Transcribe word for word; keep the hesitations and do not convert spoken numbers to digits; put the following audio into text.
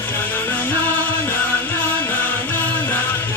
Na na na na na na na.